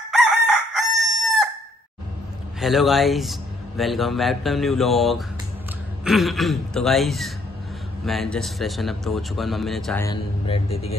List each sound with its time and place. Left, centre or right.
0.1 s chicken: centre
2.6 s speech: centre
10.4 s speech: centre